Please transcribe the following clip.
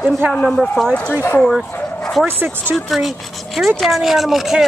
Impound number 534-4623 here at Downey Animal Care.